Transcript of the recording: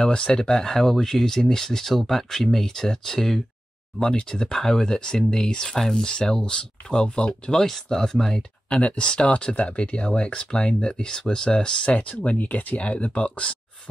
I said about how I was using this little battery meter to monitor the power that's in these Foundcells 12 volt device that I've made. And at the start of that video, I explained that this was a set when you get it out of the box.